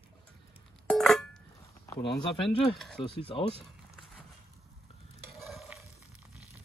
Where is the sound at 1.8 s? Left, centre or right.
Centre.